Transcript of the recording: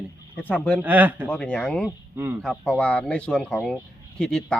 เฮ็ดซ้ำเพิ่น เออ บ่เป็นหยัง ครับ เพราะว่าในส่วนของที่ติดตาม